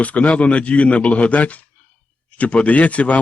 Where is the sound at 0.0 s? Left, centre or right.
Left.